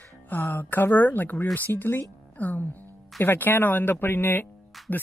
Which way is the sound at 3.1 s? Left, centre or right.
Left.